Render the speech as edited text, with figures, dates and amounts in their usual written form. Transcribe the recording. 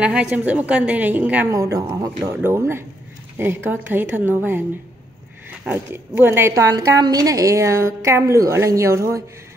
Là 250 một cân. Đây là những gam màu đỏ hoặc đỏ đốm này. Đây các bác thấy thân nó vàng này. Ở vườn này toàn cam mỹ lại cam lửa là nhiều thôi.